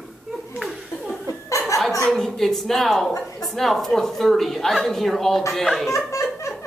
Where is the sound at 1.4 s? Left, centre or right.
Left.